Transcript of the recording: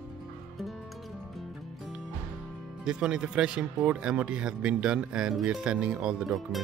This one is a fresh import, MOT has been done and we are sending all the documents.